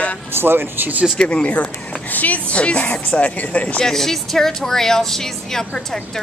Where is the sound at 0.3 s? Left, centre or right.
Right.